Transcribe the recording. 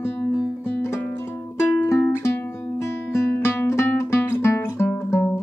(no speech)